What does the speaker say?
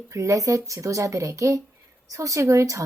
블레셋 지도자들에게 소식을